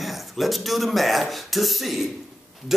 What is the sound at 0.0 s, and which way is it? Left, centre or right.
A man's voice, centre.